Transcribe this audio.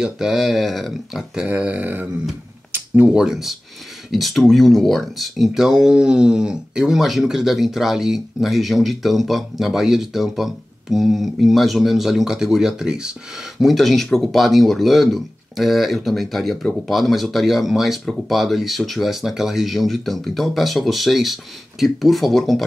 Até New Orleans e destruiu New Orleans. Então, eu imagino que ele deve entrar ali na região de Tampa, na Baía de Tampa, em mais ou menos ali um categoria 3. Muita gente preocupada em Orlando, eu também estaria preocupado, mas eu estaria mais preocupado ali se eu estivesse naquela região de Tampa. Então eu peço a vocês que, por favor, compartilhem.